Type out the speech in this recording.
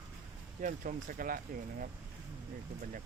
เยี่ยมชมสักการะอยู่นะครับ นี่คือบรรยากาศ